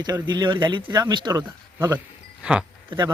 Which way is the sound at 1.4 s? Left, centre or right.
Right.